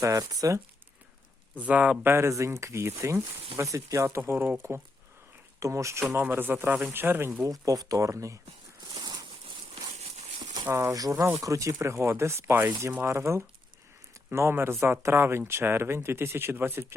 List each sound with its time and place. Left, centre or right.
0.0 s speech: right
1.5 s speech: centre
2.0 s speech: right
4.2 s speech: right
5.5 s speech: right
6.1 s speech: right
7.4 s speech: right
9.0 s a sound: right
10.7 s speech: right
10.9 s speech: right